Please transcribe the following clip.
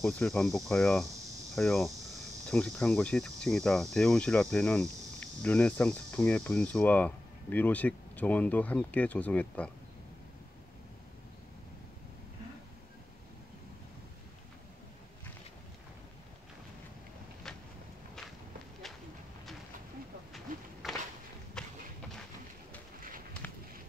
곳을 반복하여 장식한 것이 특징이다. 대온실 앞에는 르네상스풍의 분수와 미로식 정원도 함께 조성했다.